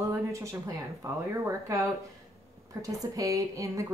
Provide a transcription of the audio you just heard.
The nutrition plan, follow your workout, participate in the